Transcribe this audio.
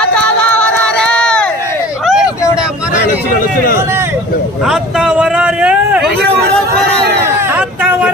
தாத்தா வராரு. தாத்தா.